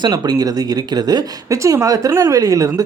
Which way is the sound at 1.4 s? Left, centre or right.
Right.